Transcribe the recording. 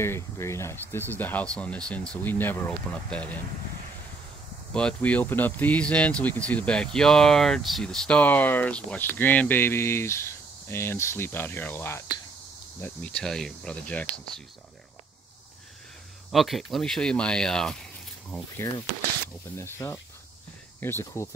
Very, very nice. This is the house on this end, so we never open up that end. But we open up these ends so we can see the backyard, see the stars, watch the grandbabies, and sleep out here a lot. Let me tell you, Brother Jackson sleeps out there a lot. Okay, let me show you my, over here. Open this up. Here's the cool thing.